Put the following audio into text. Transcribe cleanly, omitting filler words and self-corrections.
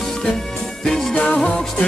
Het is de hoogste.